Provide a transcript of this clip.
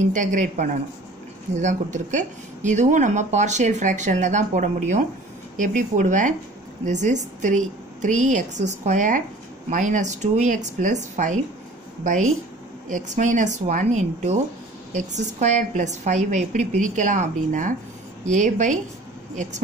Integrate பண்ணணும். இதுதான் கொடுத்துருக்கு. இதுவும் நம்ம பார்ஷியல் ஃப்ராக்ஷனில் தான் போட முடியும். எப்படி போடுவேன்? This is 3 x square minus 2x plus 5 by x minus 1 into x square plus 5. எப்படி பிரிக்கலாம் அப்படின்னா, ஏ பை எக்ஸ்.